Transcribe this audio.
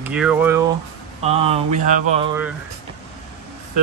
Gear oil. We have our